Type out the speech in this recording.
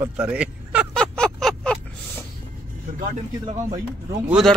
पत्थर है। फिर गार्डन कित लगाऊं भाई? उधर।